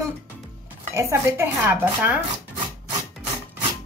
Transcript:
Essa beterraba, tá?